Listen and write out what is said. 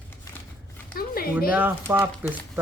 Kunafa pista.